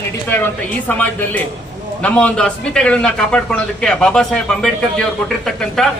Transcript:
ನಡೀತಾ ಇರುವಂತ ಈ ಸಮಾಜದಲ್ಲಿ ನಮ್ಮ ಒಂದು ಅಸ್ಮಿತೆಗಳನ್ನ ಕಾಪಾಡ್ಕೊಳ್ಳೋದಕ್ಕೆ ಬಾಬಾ ಸಾಹೇಬ್ ಅಂಬೇಡ್ಕರ್ ಜಿ ಅವರು ಕೊಟ್ಟಿರ್ತಕ್ಕಂಥ.